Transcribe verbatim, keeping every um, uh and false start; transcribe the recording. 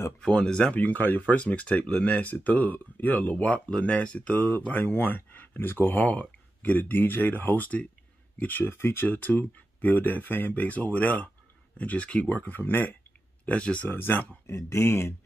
For an example, you can call your first mixtape Lil Nasty Thug. Yeah, Lil Wop, Lil Nasty Thug, Volume one. And just go hard. Get a D J to host it. Get you a feature or two. Build that fan base over there. And just keep working from that. That's just an example. And then